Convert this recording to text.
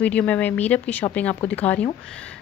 Video में मैं मीरब की शॉपिंग आपको दिखा रही हूँ।